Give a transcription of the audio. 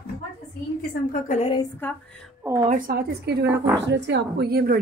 बहुत हसीन किस्म का कलर है इसका और साथ इसके जो है खूबसूरत से आपको ये।